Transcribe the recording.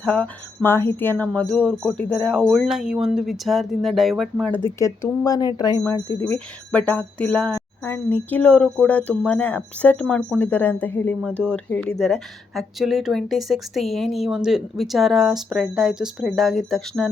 ಮಾಹಿತಿಯನ್ನು ಮಧು ಅವರು ಕೊಟ್ಟಿದ್ದಾರೆ. ಅವಳನ್ನ ಈ ಒಂದು ವಿಚಾರದಿಂದ ಡೈವರ್ಟ್ ಮಾಡೋದಕ್ಕೆ ತುಂಬಾ ಟ್ರೈ ಮಾಡ್ತಿದ್ದೀವಿ, ಬಟ್ ಆಗ್ತಿಲ್ಲ. ಆ್ಯಂಡ್ ನಿಖಿಲ್ ಅವರು ಕೂಡ ತುಂಬಾ ಅಪ್ಸೆಟ್ ಮಾಡ್ಕೊಂಡಿದ್ದಾರೆ ಅಂತ ಹೇಳಿ ಮಧು ಅವ್ರು ಹೇಳಿದ್ದಾರೆ. ಆ್ಯಕ್ಚುಲಿ 26th ಏನು ಈ ಒಂದು ವಿಚಾರ ಸ್ಪ್ರೆಡ್ ಆಯಿತು, ಸ್ಪ್ರೆಡ್ ಆಗಿದ ತಕ್ಷಣ.